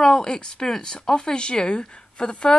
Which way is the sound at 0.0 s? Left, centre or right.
Centre.